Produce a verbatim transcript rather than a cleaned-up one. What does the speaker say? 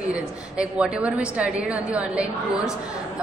Like whatever we studied on the online course.